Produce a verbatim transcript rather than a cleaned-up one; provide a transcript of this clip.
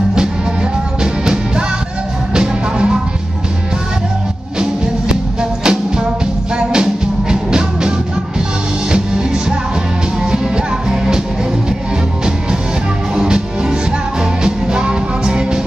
With my girl, tied up with my heart, tied up with the thing that's come out. No, no, no, no. You shot me, you got me. You shot me, and I'm still.